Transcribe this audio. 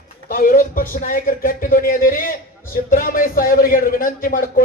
ತಾವು ವಿರೋಧ ಪಕ್ಷ ನಾಯಕರು ಗಟ್ಟಿ ಧ್ವನಿ ಅದಿರಿ. ಸಿದ್ದರಾಮಯ್ಯ ಸಾಹೇಬರಿಗೆ ಹೇಳ್ರಿ, ವಿನಂತಿ ಮಾಡ್ಕೊಳ್ಳಿ.